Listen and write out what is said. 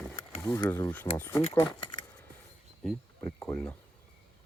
Дуже зручна сумка і прикольна.